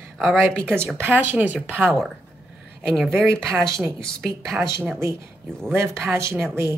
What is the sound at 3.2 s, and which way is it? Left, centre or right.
Speech, right.